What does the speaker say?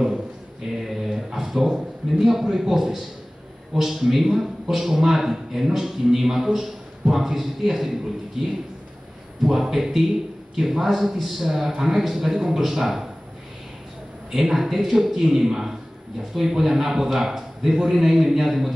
Αυτό με μία προϋπόθεση. Ως τμήμα, ως κομμάτι ενός κινήματος που αμφισβητεί αυτή την πολιτική, που απαιτεί και βάζει τις ανάγκες των κατοίκων μπροστά. Ένα τέτοιο κίνημα, γι' αυτό η πόλη ανάποδα δεν μπορεί να είναι μια δημοτική.